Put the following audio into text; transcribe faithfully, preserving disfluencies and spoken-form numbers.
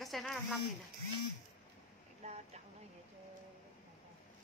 Cái xe nó năm lăm gì nè. Đo trận thôi vậy cho.